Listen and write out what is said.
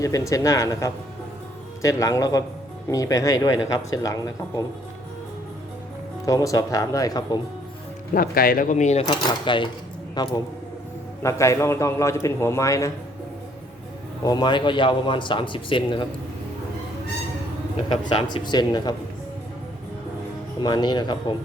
จะเป็นเส้นหน้านะครับ เส้นหลังเราก็มีไปให้ด้วยนะครับ เส้นหลังนะครับผม โทรมาสอบถามได้ครับผม หลักไก่แล้วก็มีนะครับ หลักไก่ครับผม หลักไก่เราจะเป็นหัวไม้นะ หัวไม้ก็ยาวประมาณ 30 เซนนะครับ 30 เซนนะครับ ประมาณนี้นะครับผม